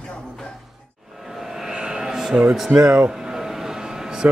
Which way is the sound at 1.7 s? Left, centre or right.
Centre.